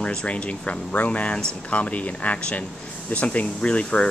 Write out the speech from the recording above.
Ranging from romance and comedy and action. There's something really for